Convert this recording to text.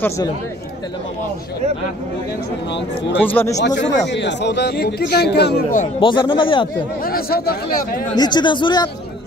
Qarsalar. Qo'zilar necha puldan so'rayapti? Savdo 2dan kami bor. Bozor nima deyapti? Mana savdo qilyapti. Nechadan so'rayapti?